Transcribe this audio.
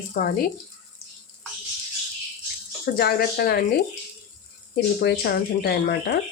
వేసుకోవాలి. సో జాగ్రత్తగా అండి, ఇరిగిపోయే ఛాన్స్ ఉంటాయన్నమాట.